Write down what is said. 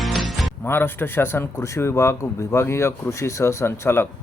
महाराष्ट्र शासन कृषी विभाग, विभागीय कृषी सहसंचालक.